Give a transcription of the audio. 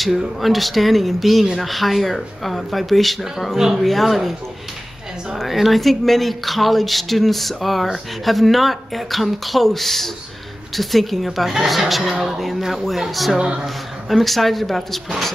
To understanding and being in a higher vibration of our own reality. And I think many college students have not come close to thinking about their sexuality in that way. So I'm excited about this process.